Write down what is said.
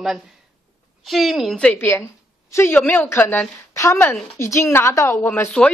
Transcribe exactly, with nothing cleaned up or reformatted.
们居民这边，所以有没有可能他们已经拿到我们所有？